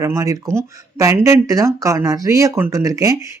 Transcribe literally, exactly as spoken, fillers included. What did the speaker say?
மாதிரி இருக்கும். பெண்டன்ட்டு தான் கா நிறைய கொண்டு வந்திருக்கேன்.